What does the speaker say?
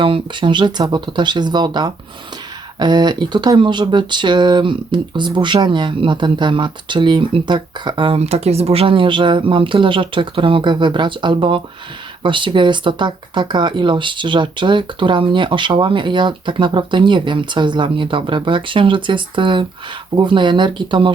Księżyca, bo to też jest woda. I tutaj może być wzburzenie na ten temat, czyli takie wzburzenie, że mam tyle rzeczy, które mogę wybrać, albo właściwie jest to taka ilość rzeczy, która mnie oszałamia i ja tak naprawdę nie wiem, co jest dla mnie dobre, bo jak księżyc jest w głównej energii, to może